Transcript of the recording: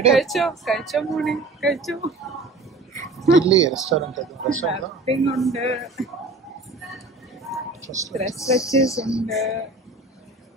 കഴിച്ചോ കഴിച്ചോ മോനെ, കഴിച്ചോ. இல்லையே ரெஸ்டாரண்ட் எதுவும் ரெஸ்டாரண்ட் தான். നത്തിങ് ഉണ്ട്, ത്രെസ് ലെച്ചസ് ഉണ്ട്.